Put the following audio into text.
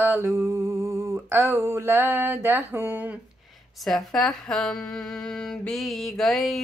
أولادهم سفها بغير.